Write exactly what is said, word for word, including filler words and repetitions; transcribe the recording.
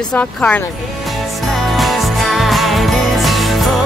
Carnaby.